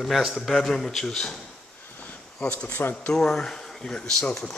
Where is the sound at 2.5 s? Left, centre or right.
Left.